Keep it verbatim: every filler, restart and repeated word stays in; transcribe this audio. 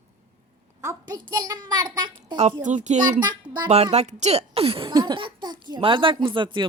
Abdülkerim bardak takıyor. Abdülkerim Bardak, bardak. Bardakçı. Bardak takıyor. Bardak mı satıyor?